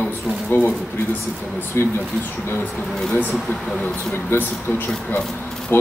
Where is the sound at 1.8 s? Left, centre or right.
Left.